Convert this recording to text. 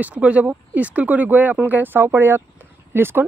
Scroll কৰি যাব। Scroll কৰি গৈ আপোনালোকে চাব পাৰে ইয়াত লিষ্টখন।